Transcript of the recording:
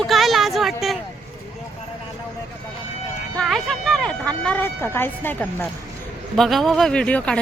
काय लाज वाटते? काय करणार आहेत? हाणणार आहेत का? काहीच नाही करणार. बघा बाबा, व्हिडिओ काढायला.